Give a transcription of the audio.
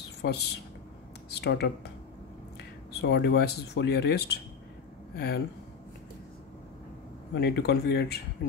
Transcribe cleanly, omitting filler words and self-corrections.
First startup. So our device is fully erased and we need to configure it.